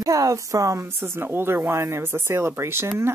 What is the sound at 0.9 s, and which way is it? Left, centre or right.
Speech, right.